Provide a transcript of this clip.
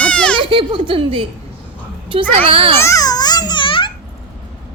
అట్లనే అయిపోతుంది. చూసావా?